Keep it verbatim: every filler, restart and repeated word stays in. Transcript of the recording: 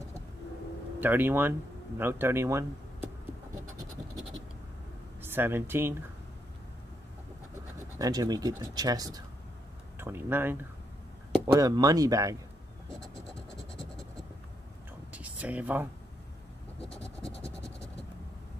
thirty-one. No thirty-one. seventeen. Imagine we get the chest. twenty-nine. What a money bag. twenty-seven.